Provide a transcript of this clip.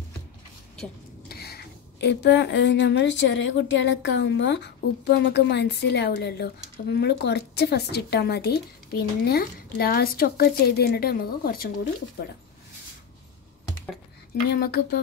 ഇപ്പം നമ്മൾ ചെറിയ കുട്ടികളൊക്കെ ആകുമ്പോൾ ഉപ്പ് നമുക്ക് മനസ്സിലാവില്ലല്ലോ. അപ്പം നമ്മൾ കുറച്ച് ഫസ്റ്റ് ഇട്ടാൽ മതി. പിന്നെ ലാസ്റ്റൊക്കെ ചെയ്ത് കഴിഞ്ഞിട്ട് നമുക്ക് കുറച്ചും കൂടി ഉപ്പിടാം. ഇനി നമുക്കിപ്പോൾ.